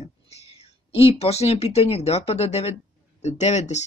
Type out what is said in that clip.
I poslednje pitanje, gde otpada 9